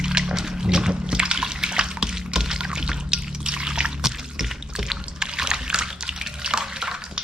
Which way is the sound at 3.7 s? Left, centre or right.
Right.